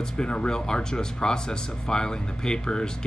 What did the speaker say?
It's been a real arduous process of filing the papers.